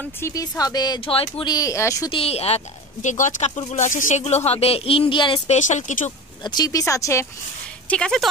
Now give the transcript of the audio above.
Three piece হবে, জয়পুরি সুতি যে গজ কাপড়গুলো আছে সেগুলো হবে, ইন্ডিয়ান স্পেশাল কিছু থ্রি পিস আছে, ঠিক আছে। তো।